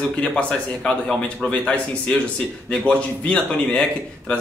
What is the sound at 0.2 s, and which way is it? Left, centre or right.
A man's voice, centre.